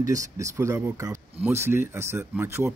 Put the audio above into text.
This disposable cup mostly as a mature.